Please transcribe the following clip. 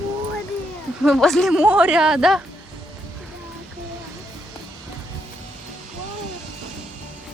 Мы возле моря, да?